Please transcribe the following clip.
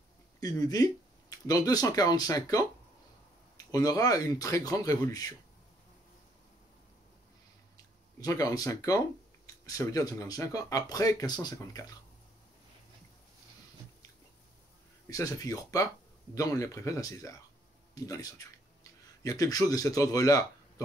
Il nous dit, dans 245 ans, on aura une très grande révolution. 245 ans, ça veut dire 245 ans après 1554. Et ça, ça ne figure pas dans la préface à César, ni dans les Centuries. Il y a quelque chose de cet ordre-là.